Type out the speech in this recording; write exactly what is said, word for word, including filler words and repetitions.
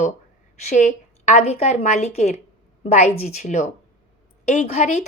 সে আগেকার মালিকের বাইজি ছিল। এই ঘরেই।